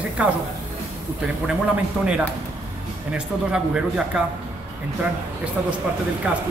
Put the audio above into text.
Ese caso, ustedes ponemos la mentonera en estos dos agujeros de acá, entran estas dos partes del casco.